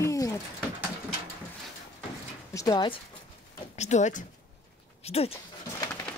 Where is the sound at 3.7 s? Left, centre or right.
Left.